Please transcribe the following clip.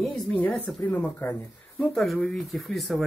Не изменяется при намокании. Ну, также вы видите флисовая.